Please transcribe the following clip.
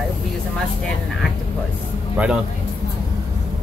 We use a muskrat and an octopus. Right on.